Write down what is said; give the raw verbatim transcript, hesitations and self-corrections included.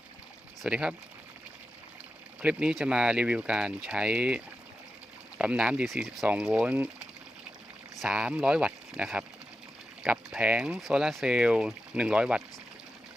สวัสดีครับ คลิปนี้จะมารีวิวการใช้ ปั๊มน้ำ DC สิบสอง โวลต์ สามร้อย วัตต์นะครับ กับแผงโซลาร์เซลล์ หนึ่งร้อย วัตต์